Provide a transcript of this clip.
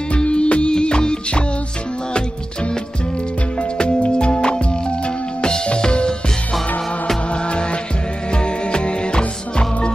Just like today. If I had a song.